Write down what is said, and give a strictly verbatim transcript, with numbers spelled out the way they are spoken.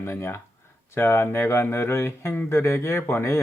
자, 내가 너를 형들에게 보내어.